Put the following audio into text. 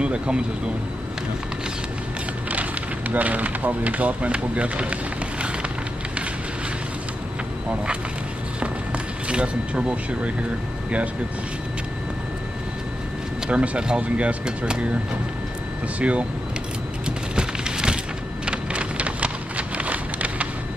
That Cummins is doing. Yeah. We got our probably exhaust manifold gaskets. Oh no. We got some turbo shit right here, gaskets. Thermostat housing gaskets right here. The seal.